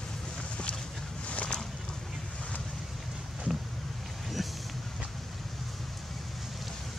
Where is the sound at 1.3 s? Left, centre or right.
Left.